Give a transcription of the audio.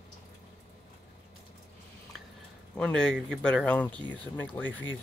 One day I could get better Allen keys. It'd make life easier.